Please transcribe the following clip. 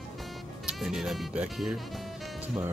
And then I'll be back here tomorrow.